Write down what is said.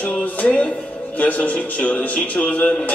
Choosing? Guess what she choosing? She choosing.